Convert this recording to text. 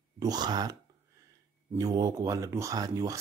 Du xaar ñu woo ko walla du xaar ñu wax.